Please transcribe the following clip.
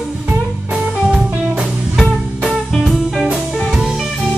(no speech)